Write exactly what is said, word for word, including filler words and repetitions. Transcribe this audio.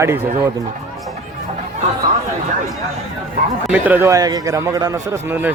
ગાડી છે, જોવો તમે મિત્ર. જો આયા કે રમકડાનો સરસ મજાનો.